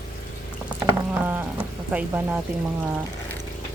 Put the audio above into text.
Yung mga kakaiba nating mga.